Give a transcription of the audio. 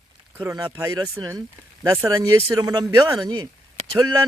코로나 바이러스는 나사렛 예수 이름으로 명하노니 전란.